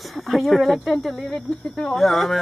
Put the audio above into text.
Are you reluctant to leave it in water? Yeah, I mean,